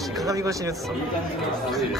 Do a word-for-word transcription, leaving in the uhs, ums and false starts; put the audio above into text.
鏡越しに映す。